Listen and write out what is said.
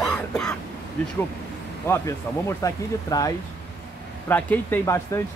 Desculpa. Ó, pessoal, vou mostrar aqui de trás. Pra quem tem bastante